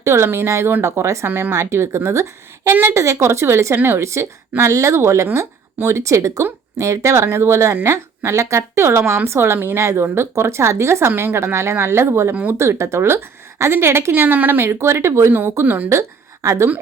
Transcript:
കട്ടിയുള്ള മീനായതുകൊണ്ടാണ് കുറേ സമയം മാറ്റി വെക്കുന്നത്. എന്നിട്ട് ഇതേ കുറച്ച് വെളിച്ചെണ്ണ ഒഴിച്ച് നല്ലതുപോലെ അങ്ങ് മൊരിച്ചെടുക്കും. നേരത്തെ പറഞ്ഞതുപോലെ തന്നെ നല്ല കട്ടിയുള്ള മാംസമുള്ള മീനായതുകൊണ്ട് കുറച്ച് അധിക സമയം കിടന്നാലേ നല്ലതുപോലെ മൂത്ത് കിട്ടത്തുള്ളൂ. അതിന്റെ ഇടയ്ക്ക് ഞാൻ നമ്മുടെ മെഴുക്കുവരട്ടി പോയി നോക്കുന്നുണ്ട്. അതും.